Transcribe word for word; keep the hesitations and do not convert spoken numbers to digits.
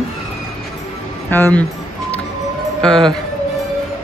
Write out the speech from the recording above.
Um, uh.